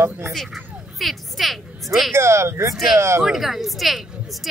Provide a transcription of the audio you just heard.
Sit, sit, stay, stay. Good girl, good girl. Good girl, stay, stay.